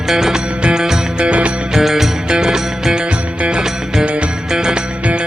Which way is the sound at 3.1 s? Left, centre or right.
Right.